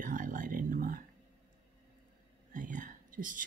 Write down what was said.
Highlight anymore. But yeah, just.